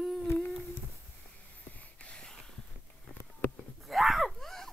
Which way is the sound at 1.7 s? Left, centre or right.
Left.